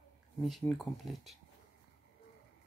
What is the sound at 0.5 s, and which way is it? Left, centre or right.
Speech, centre.